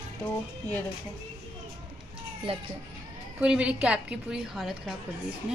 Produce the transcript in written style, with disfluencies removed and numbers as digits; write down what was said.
तो ये देखो लग गया पूरी मेरी कैप की पूरी हालत ख़राब कर दी इसने।